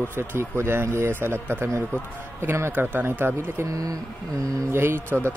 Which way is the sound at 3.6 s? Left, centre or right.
Right.